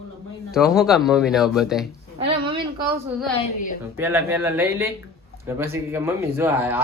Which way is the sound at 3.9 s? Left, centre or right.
Centre.